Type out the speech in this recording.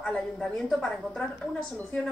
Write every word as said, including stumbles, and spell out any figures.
Al ayuntamiento para encontrar una solución.